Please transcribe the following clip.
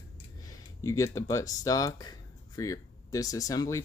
You get the buttstock for your disassembly.